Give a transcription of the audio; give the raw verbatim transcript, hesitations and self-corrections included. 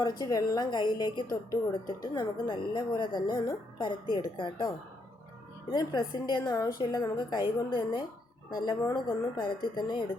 കുറച്ച് വെള്ളം കയ്യിലേക്ക് തൊട്ട് കൊടുത്തിട്ട് നമുക്ക് നല്ലപോലെ തന്നെ ഒന്ന് പരത്തിയെടുക്കാം കേട്ടോ. ഇതിന് പ്രസ്സിന്റെ ഒന്നും ആവശ്യമില്ല, നമുക്ക് കൈ കൊണ്ട് തന്നെ നല്ലപോലെ ഒന്ന് പരത്തി തന്നെ എടുക്കാം.